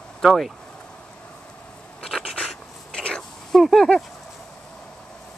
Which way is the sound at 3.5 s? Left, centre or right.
Centre.